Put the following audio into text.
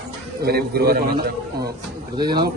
ಬರೀ ಗುರುವಾರ ಮಾತ್ರ? ಪ್ರತಿದಿನ.